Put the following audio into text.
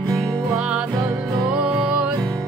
You are the Lord.